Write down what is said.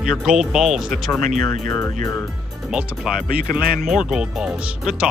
Your gold balls determine your multiply, but you can land more gold balls. Good talk.